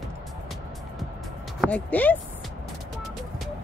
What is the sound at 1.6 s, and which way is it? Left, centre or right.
Speech, centre.